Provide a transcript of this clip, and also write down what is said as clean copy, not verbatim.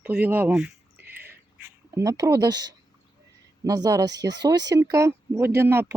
Повіла вам. На продаж на зараз є сосінка водяна.